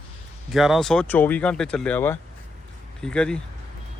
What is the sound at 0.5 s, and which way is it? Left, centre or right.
Speech, centre.